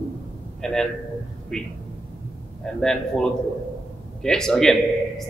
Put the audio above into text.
and then 3, and then follow through. Okay, so again,